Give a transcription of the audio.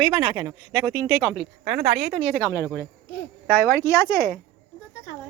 বা না কেন, দেখো তিনটেই কমপ্লিট, কারণ দাঁড়িয়েই তো নিয়েছে গামলার উপরে। তা এবার কি আছে? খাবার।